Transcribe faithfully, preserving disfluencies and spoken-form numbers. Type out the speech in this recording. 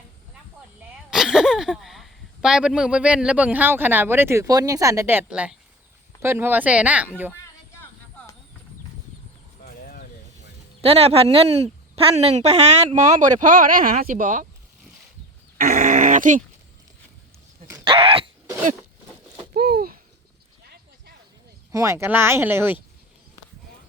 ไปเบิดมือเบิดเว้นแล้วเบิ่งเฮาขนาดบ่ได้ถือพ้นยังสั่นแดดๆเลย เพิ่นเพราะว่าแช่น้ำอยู่ แต่น่ะพันเงินพันหนึ่งไปหาหมอบ่ได้พอได้หาสิบอก อ่าทิ้ง อ้า ปู้ ห่วยก็หลายหั่นเลยเฮ้ย